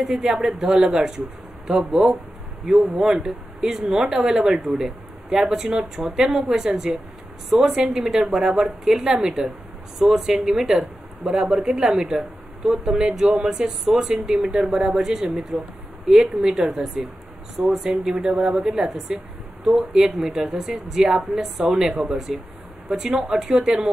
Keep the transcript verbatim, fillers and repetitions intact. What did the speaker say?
રીતે આપણે the લગાડશું. The book you want is not available today. ત્યાર પછીનો છોતેરમો ક્વેશ્ચન છે, સો સેન્ટીમીટર બરાબર કેટલા મીટર? સો સેન્ટીમીટર બરાબર કેટલા મીટર? તો તમને જોવા મળશે, સો સેન્ટીમીટર બરાબર જે છે મિત્રો, એક મીટર થશે. સો સેન્ટીમીટર બરાબર કેટલા થશે? તો એક મીટર થશે, જે આપને સૌને ખબર છે. પછીનો અઠ્યોતેરમો.